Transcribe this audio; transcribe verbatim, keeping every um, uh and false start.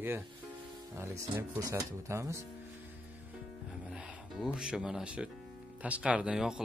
Haligisini ham ko'rsatib o'tamiz. Mana bu shu mana shu tashqaridan yoqiladi.